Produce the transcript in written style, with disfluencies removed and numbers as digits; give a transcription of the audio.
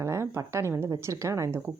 அதனால் பட்டாணி வந்து வச்சுருக்கேன். நான் இந்த.